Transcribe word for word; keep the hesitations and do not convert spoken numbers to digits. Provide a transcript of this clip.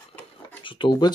Co to vůbec?